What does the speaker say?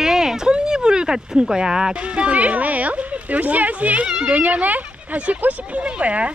솜이불 같은 거야. 이거 열매예요? 요 씨앗이 내년에 다시 꽃이 피는 거야.